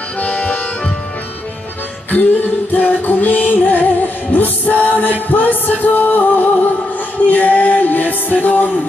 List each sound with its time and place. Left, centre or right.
0.2 s accordion: left
2.0 s music: left